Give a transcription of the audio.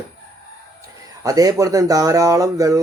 അതേപോലെ തന്നെ ധാരാളം വെള്ളം.